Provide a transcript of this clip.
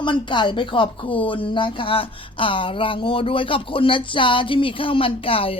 มันไก่ไปขอบคุณนะคะ ราโง่ด้วยขอบคุณนะจ๊ะที่มีข้าวมันไก่